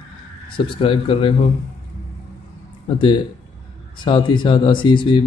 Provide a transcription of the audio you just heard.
Subscribe कर रहे हो, अते साथ ही साथ आसीस भी।